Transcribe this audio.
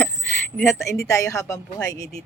Hindi tayo habang buhay edit.